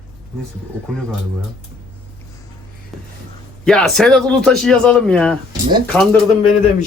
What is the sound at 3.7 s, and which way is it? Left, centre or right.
A man's voice, centre.